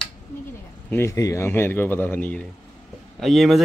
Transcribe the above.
नहीं गिरेगा। नहीं गिरेगा, मेरे को पता था नहीं गिरेगा। ये मजा।